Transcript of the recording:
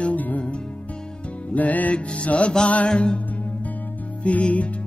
Legs of iron, feet.